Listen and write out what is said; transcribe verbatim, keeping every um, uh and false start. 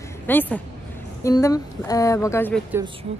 Neyse. İndim. Ee, bagaj bekliyoruz şu an.